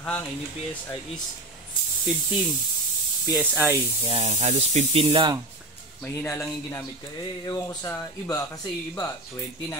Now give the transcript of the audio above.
Hangin, yung PSI is 15 PSI. Yan, halos 15 lang. Mahina lang yung ginamit ko. Eh, ewan ko sa iba kasi yung iba 29.